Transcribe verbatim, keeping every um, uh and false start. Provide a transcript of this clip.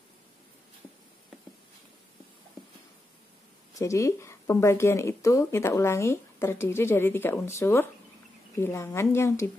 Jadi, pembagian itu kita ulangi terdiri dari tiga unsur, bilangan yang